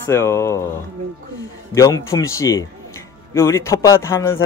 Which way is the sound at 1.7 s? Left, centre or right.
Centre.